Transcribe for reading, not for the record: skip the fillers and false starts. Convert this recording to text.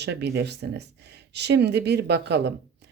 Ulaşabilirsiniz. Şimdi bir bakalım.